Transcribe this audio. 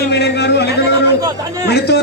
Madam గారు, అలగలూరు మిడుతూరు.